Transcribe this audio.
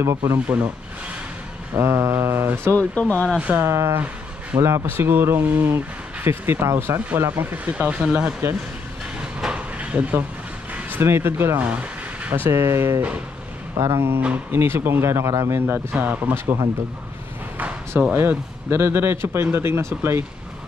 Iba punong-puno. So ito mga nasa wala pa sigurong 50,000, wala pang 50,000 lahat yan. Ito, estimated ko lang ah. Kasi parang inisip kong gaano karami yun dati sa Pamasko Handog. So ayun, dire-diretso pa yung dating ng supply.